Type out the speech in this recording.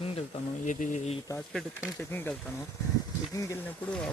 వెళ్తాను. ఇది ఈ టార్చ్ లైట్ ఎత్తుకొని చెకింగ్కి వెళ్తాను. చెకింగ్కి వెళ్ళినప్పుడు.